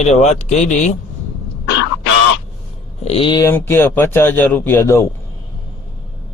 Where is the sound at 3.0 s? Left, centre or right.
Left.